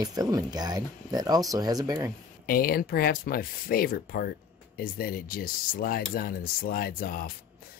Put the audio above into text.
A filament guide that also has a bearing. And perhaps my favorite part is that it just slides on and slides off.